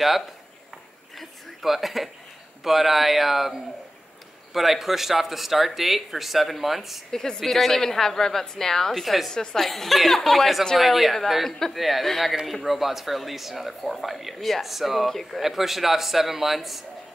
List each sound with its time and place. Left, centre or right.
1.6 s speech: centre
4.6 s speech: centre
7.1 s a woman's voice: centre
9.0 s speech: centre
9.3 s a woman's voice: centre
9.6 s speech: centre
15.0 s a woman's voice: centre
15.4 s speech: centre